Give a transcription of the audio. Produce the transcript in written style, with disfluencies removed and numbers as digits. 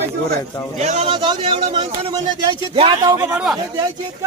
गोऱ्याचा. देवाला जाऊ दे, एवढं माणसानं म्हणलं द्यायचे. द्या आता उभं पाडवा. द्यायचे.